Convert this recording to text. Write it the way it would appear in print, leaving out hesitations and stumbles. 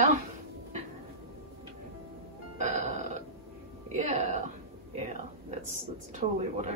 Yeah, that's totally what I